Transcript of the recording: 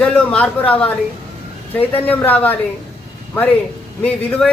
ప్రజల్లో మార్పు రావాలి, చైతన్యం రావాలి. మరి మీ విలువైన